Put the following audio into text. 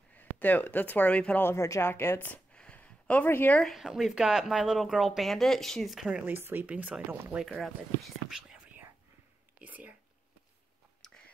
That's where we put all of our jackets. Over here, we've got my little girl Bandit. She's currently sleeping, so I don't want to wake her up. I think she's actually over here. You see her?